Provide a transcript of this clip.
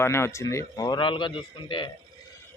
బాగానే వచ్చింది. ఓవరాల్గా చూసుకుంటే.